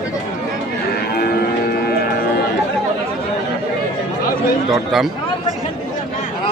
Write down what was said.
দরদাম।